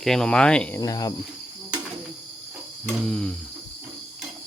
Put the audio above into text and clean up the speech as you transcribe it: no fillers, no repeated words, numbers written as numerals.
แกงหน่อไม้นะครับ